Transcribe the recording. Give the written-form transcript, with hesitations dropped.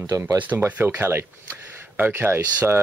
It's done by Phil Kelly. Okay, so.